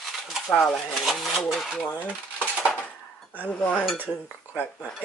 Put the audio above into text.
That's all I had in there was one. I'm going to crack my